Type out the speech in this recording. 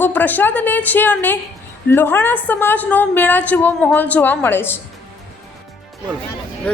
પ્રસાદ લે છે અને લોહાણા સમાજનો મેળા જેવો માહોલ જોવા મળે છે.